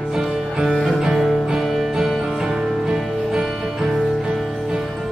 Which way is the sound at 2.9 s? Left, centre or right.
Centre.